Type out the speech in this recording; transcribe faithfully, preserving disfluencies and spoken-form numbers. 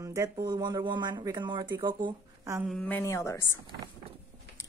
Deadpool, Wonder Woman, Rick and Morty, Goku, and many others.